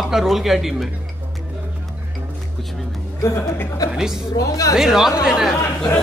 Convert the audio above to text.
आपका रोल क्या है टीम में? कुछ भी नहीं। नहीं, रॉन्ग देना है।